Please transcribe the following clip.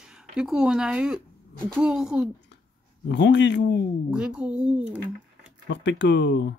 Du coup, on a eu Rongrigou. Grigou. Morpeko.